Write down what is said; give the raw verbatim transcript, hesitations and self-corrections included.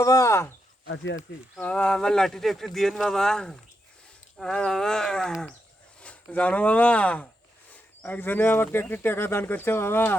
বাবা। আছি আছি। বাবা, আমার লাঠিটা একটু দিয়েন বাবা। আ, বাবা, জানো বাবা, একজনে আমাকে একটু টাকা দান করছে বাবা।